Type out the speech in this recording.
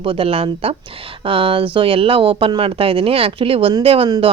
ಬೋದಲ್ಲ ಅಂತ. ಸೊ ಎಲ್ಲ ಓಪನ್ ಮಾಡ್ತಾ ಇದ್ದೀನಿ. ಆ್ಯಕ್ಚುಲಿ ಒಂದೇ ಒಂದು.